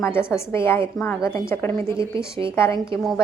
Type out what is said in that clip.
माझ्या सासूबाई आहेत मागं, त्यांच्याकडे मी दिली पिशवी, कारण की मोबाईल.